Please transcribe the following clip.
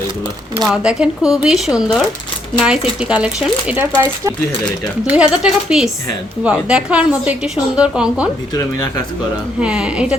এগুলো। ওয়াও, দেখেন খুবই সুন্দর, নাইস একটি কালেকশন। এটার প্রাইসটা? 2000 এটা। 2000 টাকা পিস। হ্যাঁ। ওয়াও, দেখার মতো একটি সুন্দর কঙ্কন। ভিতরে মিনা কাজ করা। হ্যাঁ, এটা।